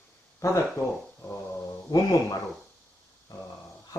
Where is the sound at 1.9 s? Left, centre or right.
Left.